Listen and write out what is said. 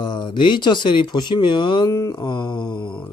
네이처셀이 보시면